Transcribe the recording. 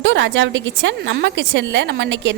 ராஜாவட்டி kitchen. நம்ம கிச்சனில் நம்ம இன்றைக்கி